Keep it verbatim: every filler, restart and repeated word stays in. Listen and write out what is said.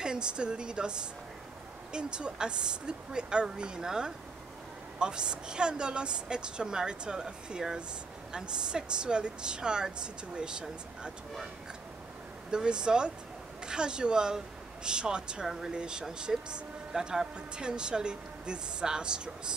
Tends to lead us into a slippery arena of scandalous extramarital affairs and sexually charged situations at work. The result? Casual, short-term relationships that are potentially disastrous.